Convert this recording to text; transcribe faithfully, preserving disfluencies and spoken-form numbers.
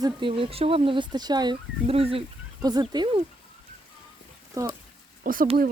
Позитиву. Якщо вам не вистачає, друзі, позитиву, то особливо.